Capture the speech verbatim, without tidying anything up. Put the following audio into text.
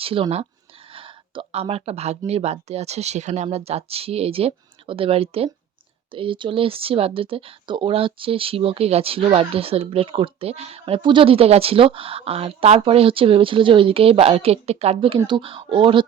ছিল না। তো আমার একটা ভাগ্নির বার্থডে আছে, সেখানে আমরা যাচ্ছি এই যে ওদের বাড়িতে। তো এই যে চলে এসেছি বার্থডেতে। তো ওরা হচ্ছে শিবকে গেছিলো বার্থডে সেলিব্রেট করতে, মানে পুজো দিতে গেছিলো। আর তারপরে হচ্ছে ভেবেছিলো যে ওইদিকেই কেক টেক কাটবে, কিন্তু ওর।